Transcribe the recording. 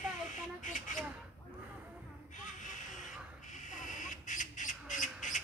इतना कुछ।